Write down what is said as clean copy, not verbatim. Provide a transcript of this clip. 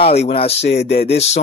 When I said that this song.